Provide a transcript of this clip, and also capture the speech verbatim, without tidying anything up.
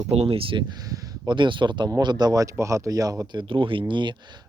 Полуниці. Один сорт там може давати багато ягод, другий ні.